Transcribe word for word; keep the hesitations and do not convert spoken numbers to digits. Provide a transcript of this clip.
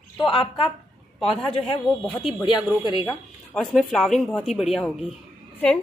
तो आपका पौधा जो है वो बहुत ही बढ़िया ग्रो करेगा और इसमें फ्लावरिंग बहुत ही बढ़िया होगी। फ्रेंड्स।